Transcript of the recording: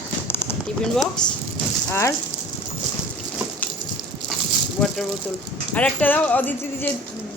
Tiffin box আর water বোতল। আর একটা দাও অদিতি যে।